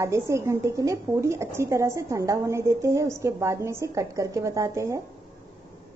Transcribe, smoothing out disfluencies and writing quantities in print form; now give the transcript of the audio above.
आधे से 1 घंटे के लिए पूरी अच्छी तरह से ठंडा होने देते हैं। उसके बाद में इसे कट करके बताते हैं।